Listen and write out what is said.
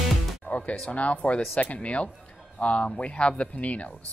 Okay, so now for the second meal, we have the paninos.